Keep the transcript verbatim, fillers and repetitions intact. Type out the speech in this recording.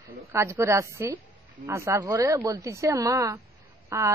কাজ করে আসছি। আসার পরে বলতিছে মা। আর।